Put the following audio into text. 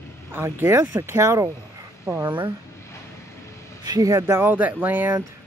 I guess a cattle farmer. She had all that land.